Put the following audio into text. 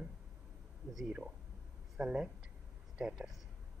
0. Select status.